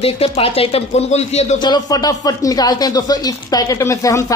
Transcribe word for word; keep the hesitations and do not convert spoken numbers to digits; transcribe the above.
देखते हैं पांच आइटम कौन कौन सी है दोस्तों। चलो फटाफट निकालते हैं दोस्तों इस पैकेट में से हम।